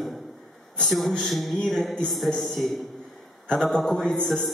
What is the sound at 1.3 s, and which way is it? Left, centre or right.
A man's voice, centre.